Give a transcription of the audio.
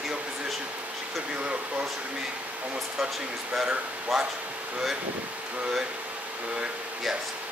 Heel position. She could be a little closer to me. Almost touching is better. Watch. Good, good, good. Yes.